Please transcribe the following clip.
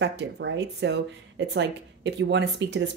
Right? So it's like if you want to speak to this